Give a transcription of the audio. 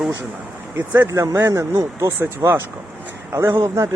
І це для мене, ну, досить важко. Але головна